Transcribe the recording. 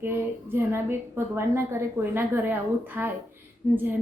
કે જેના બી ભગવાન ના કરે કોઈના ઘરે આવું થાય. જેને.